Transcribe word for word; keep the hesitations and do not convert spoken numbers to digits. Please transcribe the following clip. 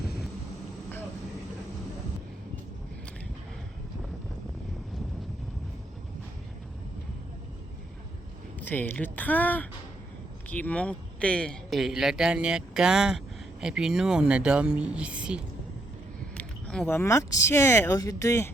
C'est le train qui montait et la dernière gare. Et puis nous, on a dormi ici. On va marcher aujourd'hui.